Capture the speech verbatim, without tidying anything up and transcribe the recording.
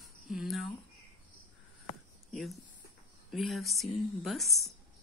Now you we have seen bus.